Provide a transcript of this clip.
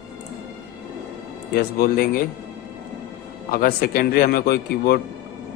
Yes बोल देंगे। अगर सेकेंडरी हमें कोई कीबोर्ड।